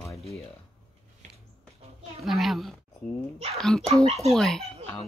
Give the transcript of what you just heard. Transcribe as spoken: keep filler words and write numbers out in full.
Idea. Let me have Ku. Ang kukuy. Ang.